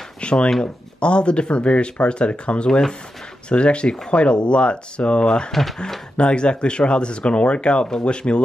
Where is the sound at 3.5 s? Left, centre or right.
Left.